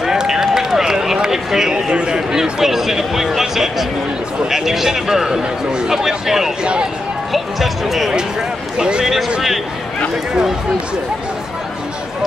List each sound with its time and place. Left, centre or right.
0.0 s a man's voice: centre
6.6 s speech: centre
7.3 s speech: centre
8.7 s a man's voice: centre